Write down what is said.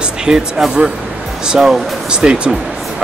Hits ever. So stay tuned.